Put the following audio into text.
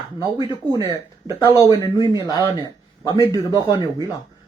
နီၣ်ဝံၣ်တကူၣ်န့ၣ် ဒီးတၢ်လီၢ်ဝဲန့ၣ် 7 မံၤလးလီၤန့ၣ် ပှၤမ့ၢ်ဒုးတဘျီဃီန့ၣ်ဝံၤလီၤ.